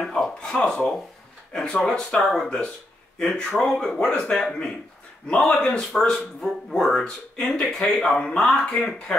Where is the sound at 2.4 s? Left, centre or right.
Centre.